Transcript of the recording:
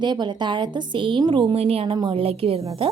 ഇതേപോലെ താഴത്തെ same room തന്നെയാണ് മുകളിലേക്ക് വരുന്നത്.